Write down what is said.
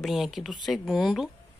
Aqui do segundo.